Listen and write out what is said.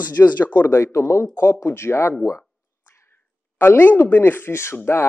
Os dias de acordar e tomar um copo de água, além do benefício da